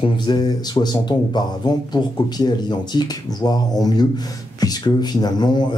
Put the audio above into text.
Qu'on faisait 60 ans auparavant pour copier à l'identique, voire en mieux, puisque finalement